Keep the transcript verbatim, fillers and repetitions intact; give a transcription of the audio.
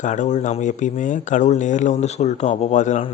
கடவுள் நம்ம எப்பயுமே கடவுள் நேரில் வந்து சொல்லட்டும், அப்போ பார்த்துக்கலாம்னு.